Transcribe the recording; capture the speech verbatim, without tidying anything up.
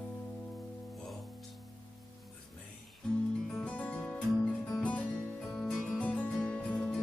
Waltz with me.